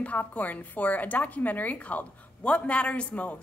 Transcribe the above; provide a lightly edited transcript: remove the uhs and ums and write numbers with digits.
Popcorn for a documentary called What Matters Most.